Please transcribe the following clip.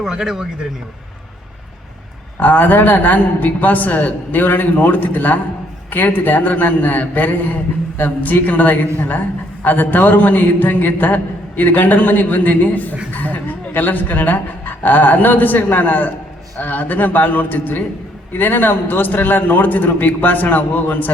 ಒಳಗಡೆ ಹೋಗಿದ್ರಿ ನೀವು? ಅದಣ್ಣ, ನಾನು ಬಿಗ್ ಬಾಸ್ ದೇವರಾಣಿಗೆ ನೋಡ್ತಿದ್ದಿಲ್ಲ, ಕೇಳ್ತಿದ್ದೆ. ಅಂದ್ರೆ ನಾನು ಬೇರೆ ನಮ್ಮ ಜೀ ಕನ್ನಡದಾಗ ಇದ್ನಲ್ಲ, ಅದು ತವ್ರ ಮನೆ ಇದ್ದಂಗೆ ಇತ್ತ. ಇದು ಗಂಡನ ಮನೆಗೆ ಬಂದೀನಿ, ಕಲರ್ಸ್ ಕನ್ನಡ ಅನ್ನೋ ಉದ್ದೇಶಕ್ಕೆ ನಾನು ಅದನ್ನ ಭಾಳ ನೋಡ್ತಿದ್ವಿ. ಇದೇನೇ ನಮ್ಮ ದೋಸ್ತರೆಲ್ಲ ನೋಡ್ತಿದ್ರು, ಬಿಗ್ ಬಾಸ್ ಅಣ್ಣ ಹೋಗಿ ಒಂದ್ಸಲ.